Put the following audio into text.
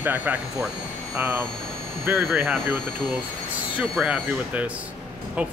Back and forth. Very, very happy with the tools. Super happy with this. Hopefully.